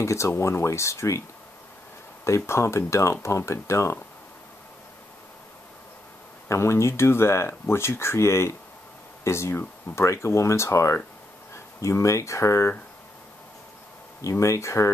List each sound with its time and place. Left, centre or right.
0.0 s speech: left
2.2 s speech: left
6.5 s speech: left
14.3 s speech: left